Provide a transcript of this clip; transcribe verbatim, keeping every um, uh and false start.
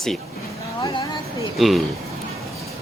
สิบ ร้อยร้อยห้าสิบ อืม